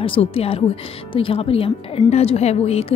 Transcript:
Soup तैयार हुआ। तो यहाँ पर ये हम अंडा जो है वो एक।